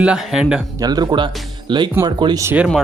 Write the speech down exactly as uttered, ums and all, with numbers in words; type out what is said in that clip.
ಇಲ್ಲ. ಆ್ಯಂಡ್ ಎಲ್ಲರೂ ಕೂಡ ಲೈಕ್ ಮಾಡ್ಕೊಳ್ಳಿ, ಶೇರ್.